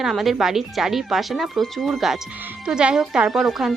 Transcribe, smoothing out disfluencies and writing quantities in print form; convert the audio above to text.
আমাদের বাড়ির চারিপাশে না প্রচুর গাছ। তো যাই হোক, তারপর ওখান।